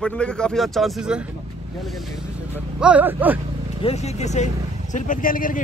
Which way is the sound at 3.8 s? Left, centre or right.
Centre.